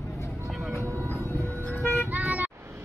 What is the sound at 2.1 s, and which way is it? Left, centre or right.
Vehicle, right.